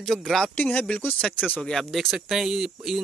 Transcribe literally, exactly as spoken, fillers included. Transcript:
जो ग्राफ्टिंग है बिल्कुल सक्सेस हो गया। आप देख सकते हैं ये।